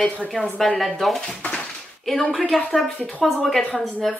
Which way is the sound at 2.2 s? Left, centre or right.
Left.